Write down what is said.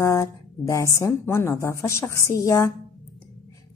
باسم والنظافة الشخصية.